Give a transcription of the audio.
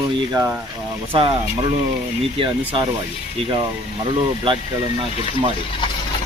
ಈಗ ಹೊಸ ಮರಳು ನೀತಿಯ ಅನುಸಾರವಾಗಿ ಈಗ ಮರಳು ಬ್ಲಾಕ್ಗಳನ್ನು ಗುರುತು ಮಾಡಿ.